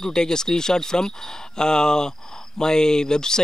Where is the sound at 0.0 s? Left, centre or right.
Left.